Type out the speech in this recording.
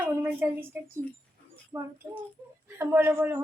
হনুমান চালিশাটা কি বলো তো? হ্যাঁ, বলো বলো।